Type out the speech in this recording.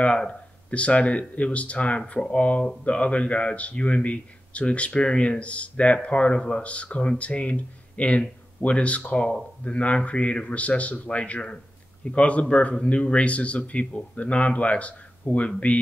God decided it was time for all the other gods, you and me, to experience that part of us contained in what is called the Noncreative Recessive Light Germ. He caused the birth of new races of people, the non-blacks, who would be